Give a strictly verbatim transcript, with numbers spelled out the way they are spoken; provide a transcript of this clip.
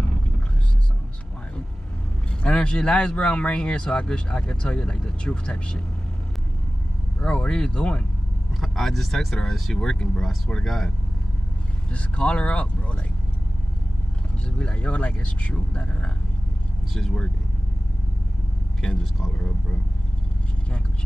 Bro, this shit sounds wild. And if she lies, bro, I'm right here, so I could I could tell you like the truth type shit. Bro, what are you doing? I just texted her. Is she working, bro? I swear to God. Just call her up, bro. Like, just be like, yo, like it's true. Da da da. She's working. Can't just call her up, bro. She can't. She